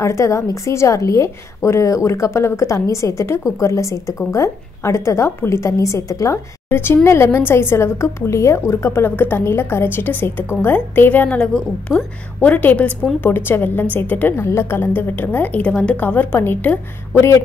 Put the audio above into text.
அடுத்ததாக மிக்சி ஜார்லேயே ஒரு கப் அளவுக்கு தண்ணி சேர்த்துட்டு குக்கரில் சேர்த்துக்கோங்க. அடுத்ததாக புளி தண்ணி சேர்த்துக்கலாம். ஒரு சின்ன லெமன் சைஸ் அளவுக்கு புளியை ஒரு கப் அளவுக்கு தண்ணியில் கரைச்சிட்டு சேர்த்துக்கோங்க. தேவையான அளவு உப்பு, ஒரு டேபிள் ஸ்பூன் பொடிச்ச வெல்லம் சேர்த்துட்டு நல்லா கலந்து விட்டுருங்க. இதை வந்து கவர் பண்ணிவிட்டு ஒரு